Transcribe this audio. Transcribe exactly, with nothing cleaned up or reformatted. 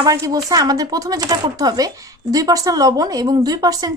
আবার কি বলছে, আমাদের প্রথমে যেটা করতে হবে, দুই পার্সেন্ট লবণ এবং দুই পার্সেন্ট।